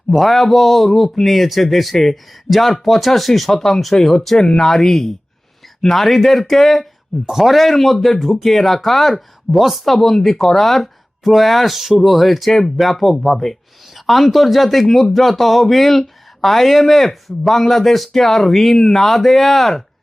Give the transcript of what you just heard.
ভয়াবহ রূপ নিয়েছে দেশে, যার 85%ই হচ্ছে নারী। নারীদেরকে ঘরের মধ্যে ঢুকিয়ে রাখার, বস্তাবন্দি করার প্রয়াস শুরু হয়েছে ব্যাপকভাবে। আন্তর্জাতিক মুদ্রা তহবিল আইএমএফ বাংলাদেশকে আর ঋণ না দেয়ার।